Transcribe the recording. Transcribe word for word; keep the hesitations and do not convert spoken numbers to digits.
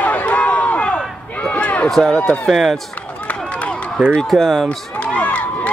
It's out at the fence. Here he comes.